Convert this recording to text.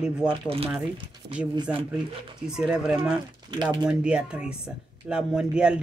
Voir ton mari, je vous en prie, tu serais vraiment la mondiatrice, la mondiale.